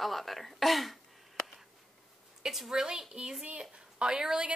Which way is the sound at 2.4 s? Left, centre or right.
Centre.